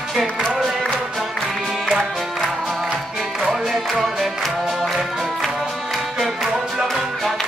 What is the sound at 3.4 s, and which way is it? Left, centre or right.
Music, centre.